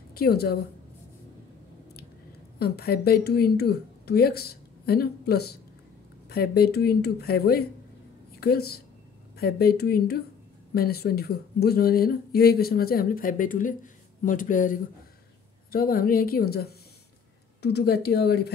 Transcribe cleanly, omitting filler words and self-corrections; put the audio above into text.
के हुन्छ अब? 5 by 2 into 2x, होइन, plus 5 by 2 into 5y equals 5 by 2 into minus 24। बुझ्नु भने, होइन, यो इक्वेसनमा चाहिँ हामीले 5 बाई 2ले मल्टिप्लाई गरेको। र अब हाम्रो यहाँ के हुन्छ? टू टू काटियो, अगाडि।